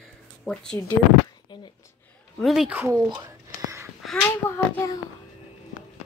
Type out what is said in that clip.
What you do, and it's really cool. Hi, Waldo.